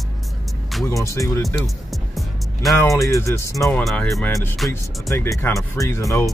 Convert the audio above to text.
We're gonna see what it do. Not only is it snowing out here, man, the streets, I think they're kind of freezing over.